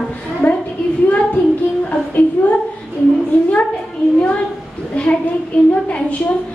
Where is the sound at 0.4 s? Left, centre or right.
Left.